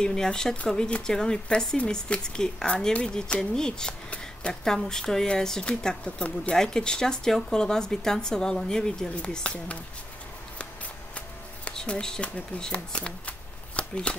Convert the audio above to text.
A všetko vidíte veľmi pesimisticky a nevidíte nič, tak tam už to je, vždy takto to bude. Aj keď šťastie okolo vás by tancovalo, nevideli by ste ho. Čo ešte pre blížencov?